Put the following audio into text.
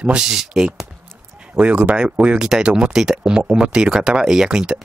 もし、泳ぐ場合、泳ぎたいと思っている方は、役に